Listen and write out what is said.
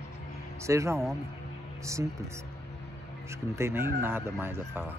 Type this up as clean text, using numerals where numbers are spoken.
Seja homem. Simples. Acho que não tem nem nada mais a falar.